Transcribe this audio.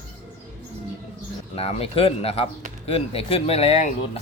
น้ำไม่ขึ้นนะครับ ขึ้นแต่ขึ้นไม่แรงดู